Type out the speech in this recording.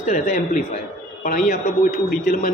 As a amplifier. પણ અહીં આપણે બહુ એટલું ડિટેલમાં.